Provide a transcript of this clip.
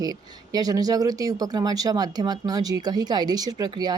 या जनजागृती उपक्रमाच्या माध्यमातून जी काही कायदेशीर प्रक्रिया.